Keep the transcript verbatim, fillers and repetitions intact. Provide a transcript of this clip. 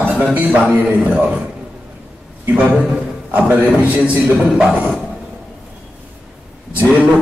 আপনাকেই বানিয়ে নিতে হবে। কিভাবে? আপনার এফিসিয়েন্সি লেভেল বাড়িয়ে। যে লোক।